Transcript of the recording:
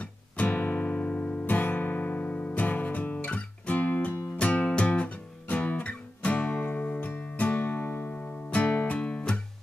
(no speech)